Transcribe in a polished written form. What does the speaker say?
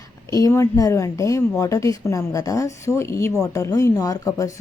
ఏమంటున్నారు అంటే వాటర్ తీసుకున్నాం కదా, సో ఈ వాటర్లో ఈ నార్ కపర్స్.